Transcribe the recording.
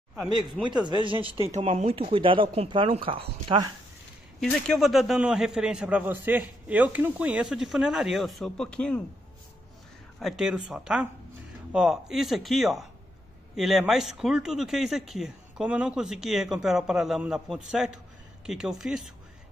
Amigos, muitas vezes a gente tem que tomar muito cuidado ao comprar um carro, tá? Isso aqui eu vou dando uma referência pra você. Eu que não conheço de funilaria, eu sou um pouquinho arteiro só, tá? Ó, isso aqui, ó, ele é mais curto do que isso aqui. Como eu não consegui recuperar o paralama na ponta certa, o que que eu fiz?